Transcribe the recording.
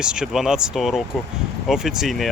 2012 року. Офіційний.